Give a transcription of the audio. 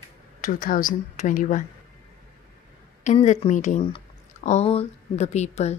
2021. In that meeting, all the people